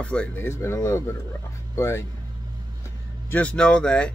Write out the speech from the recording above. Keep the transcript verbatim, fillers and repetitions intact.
Lately. It's been a little bit rough, but just know that.